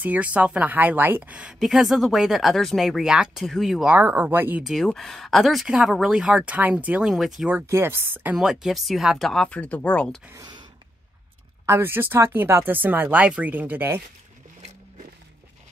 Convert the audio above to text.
See yourself in a high light because of the way that others may react to who you are or what you do. Others could have a really hard time dealing with your gifts and what gifts you have to offer to the world. I was just talking about this in my live reading today.